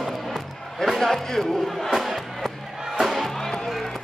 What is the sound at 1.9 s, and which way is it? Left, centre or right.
Music, centre.